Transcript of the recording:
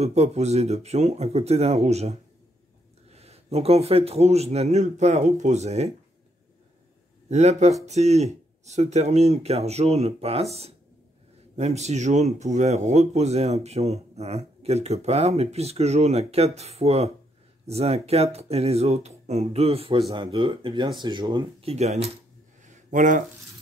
Ne peut pas poser de pion à côté d'un rouge. Donc en fait, rouge n'a nulle part où poser. La partie se termine car jaune passe, même si jaune pouvait reposer un pion, hein, quelque part, mais puisque jaune a 4 fois 1, 4 et les autres ont 2 fois 1, 2, eh bien c'est jaune qui gagne. Voilà.